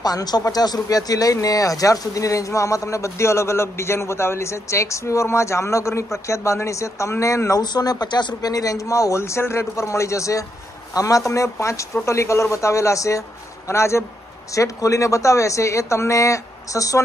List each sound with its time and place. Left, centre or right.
0.0 s speech: left
7.6 s a man's voice: left